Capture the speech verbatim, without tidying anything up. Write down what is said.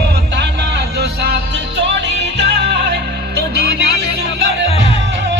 પોતાના જો સાથ છોડી જાય તો જીવી શું કરવા?